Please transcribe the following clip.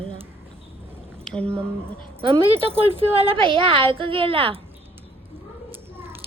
आणि mummy, mummy, तिथं कुल्फीवाला भैया आहे का गेला?